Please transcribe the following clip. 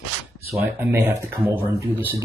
So I may have to come over and do this again.